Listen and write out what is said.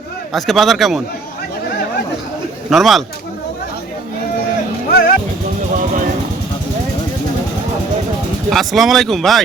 আজকে বাজার কেমন? নর্মাল? আসসালামু আলাইকুম ভাই।